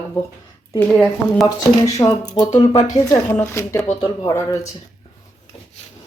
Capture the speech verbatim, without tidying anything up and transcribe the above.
রাখবো। তেলের এখন ফরচুনের সব বোতল পাঠিয়েছে, এখনও তিনটে বোতল ভরা রয়েছে।